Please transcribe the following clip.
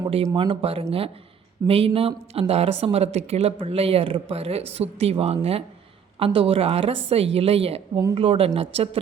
முடியுமான்னு பாருங்கள். மெயினாக அந்த அரச மரத்துக்கு கீழே பிள்ளையார் இருப்பார். சுற்றி வாங்க. அந்த ஒரு அரச இலையை உங்களோட நட்சத்திர.